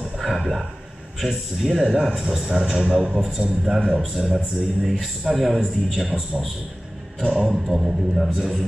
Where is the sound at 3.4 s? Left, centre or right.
Centre.